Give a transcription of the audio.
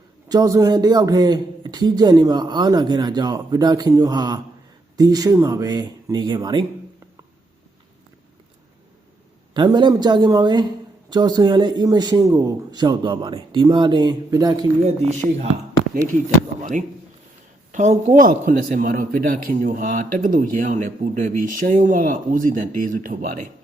ကျော်စွန်ဟန်တယောက်တည်းအထီးကျန်နေမှာအားနာခဲ့တာကြောင့်ဗစ်တာခင်ညိုဟာဒီရှိတ်မှာပဲနေခဲ့ပါတယ်။ဒါပေမဲ့လည်းမကြာခင်မှာပဲကျော်စွန်ဟန်လည်းအီမရှင်ကိုရောက်သွားပါတယ်။ဒီမှာတင်ဗစ်တာခင်ညိုရဲ့ဒီရှိတ်ဟာနေထိတက်သွားပါတယ်။1980မှာတော့ဗစ်တာခင်ညိုဟာတက္ကသိုလ်ရဲအောင်နဲ့ပူးတွဲပြီးရှမ်းရိုးမကအိုးစည်သံတေးစုထုတ်ပါတယ်။